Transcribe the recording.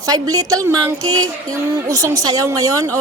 Five Little Monkey, yung usong sayaw ngayon.